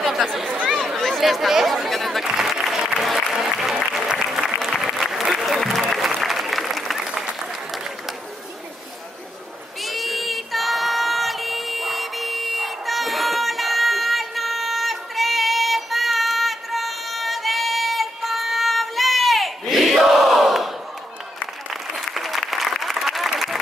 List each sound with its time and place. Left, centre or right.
0.7 s a sound: centre
1.3 s chatter: centre
2.2 s applause: centre
4.4 s applause: centre
7.0 s applause: centre
9.8 s child singing: centre
21.6 s applause: centre